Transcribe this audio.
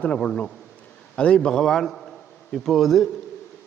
பண்ணோம். அதை பகவான் இப்போது.